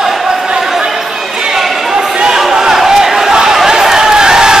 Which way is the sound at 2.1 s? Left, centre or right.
Right.